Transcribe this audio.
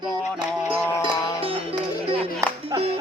บ่นอง